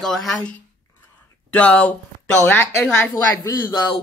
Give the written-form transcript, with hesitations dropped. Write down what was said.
So that is for that video.